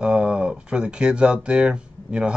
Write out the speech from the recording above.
for the kids out there. You know,